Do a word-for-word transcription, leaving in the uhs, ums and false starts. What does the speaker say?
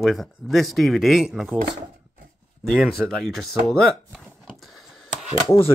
With this D V D, and of course the insert that you just saw there. It also